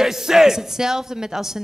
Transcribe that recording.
Het is hetzelfde met als ze.